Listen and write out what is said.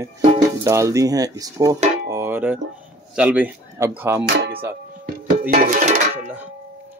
डाल दी हैं इसको और चल भाई, अब खा मजे के साथ। ये देखिए, माशाल्लाह।